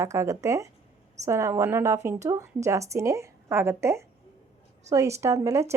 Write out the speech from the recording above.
ಸಾಕಾಗುತ್ತೆ. ಸೊ 1.5 ಇಂಚು ಜಾಸ್ತಿನೇ ಆಗುತ್ತೆ. ಸೊ ಇಷ್ಟಾದಮೇಲೆ.